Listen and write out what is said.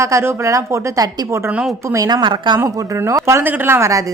கருவேப்பிலலாம் போட்டு தட்டி போட்டுறணும். உப்பு மெயினாக மறக்காம போட்டுறணும். பொழந்துக்கிட்டுலாம் வராது.